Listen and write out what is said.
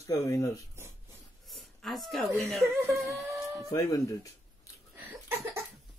का विनर। आज का विनर। 500।